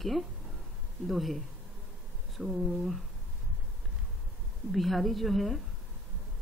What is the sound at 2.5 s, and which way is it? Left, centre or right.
Speech, centre.